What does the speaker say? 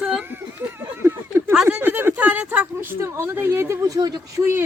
Az önce de bir tane takmıştım. Onu da yedi bu çocuk. Şu yedi.